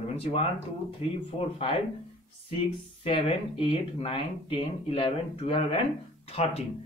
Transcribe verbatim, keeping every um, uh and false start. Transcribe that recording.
भनेपछि one two three four five six seven eight nine ten eleven twelve and thirteen.